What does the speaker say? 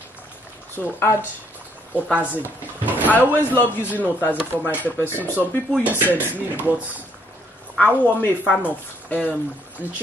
So add utazi. I always love using utazi for my pepper soup. Some people use scent leaf, but I am a fan of.